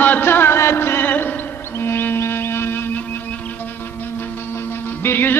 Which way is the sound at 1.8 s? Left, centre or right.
Left.